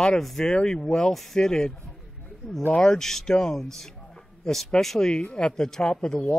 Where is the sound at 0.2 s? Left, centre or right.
Centre.